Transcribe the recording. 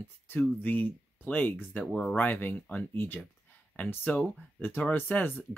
to the plagues that were arriving on Egypt. And so the Torah says,